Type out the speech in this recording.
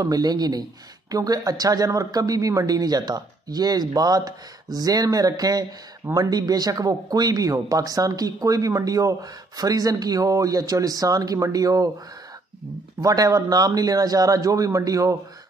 मिलेंगी नहीं, क्योंकि अच्छा जानवर कभी भी मंडी नहीं जाता। ये बात ज़हन में रखें। मंडी बेशक वो कोई भी हो, पाकिस्तान की कोई भी मंडी हो, फ्रीजन की हो या चोलिस्तान की मंडी हो, व्हाटएवर, नाम नहीं लेना चाह रहा, जो भी मंडी हो।